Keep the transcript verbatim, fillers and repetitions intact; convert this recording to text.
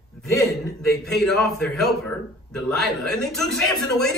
Then they paid off their helper, Delilah, and they took Samson away.